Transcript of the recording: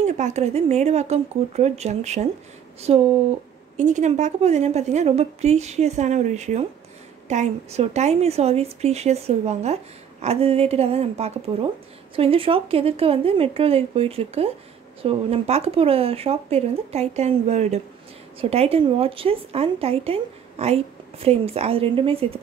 நீங்கள் பார்க்குறது மேடவாக்கம் கூட் road junction. So இன்றைக்கி நம்ம பார்க்க போகிறது என்னென்னு பார்த்தீங்கன்னா ரொம்ப ப்ரீஷியஸான ஒரு விஷயம், time. So time is always precious சொல்லுவாங்க. அது ரிலேட்டடாக தான் நம்ம பார்க்க போகிறோம். ஸோ இந்த ஷாப்க்கு எதிர்க்க வந்து மெட்ரோ ரயில் போயிட்டுருக்கு. ஸோ நம்ம பார்க்க போகிற ஷாப் பேர் வந்து Titan World. So Titan watches and Titan eye frames, அது ரெண்டுமே சேர்த்து.